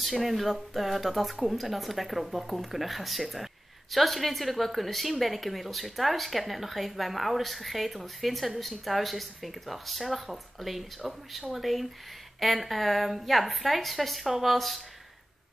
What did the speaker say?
Zin in dat dat komt en dat we lekker op het balkon kunnen gaan zitten. Zoals jullie natuurlijk wel kunnen zien ben ik inmiddels weer thuis. Ik heb net nog even bij mijn ouders gegeten, omdat Vincent dus niet thuis is. Dan vind ik het wel gezellig, want alleen is ook maar zo alleen. En ja, Bevrijdingsfestival was...